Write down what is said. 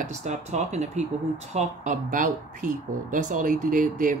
Have to stop talking to people who talk about people. That's all they do. They're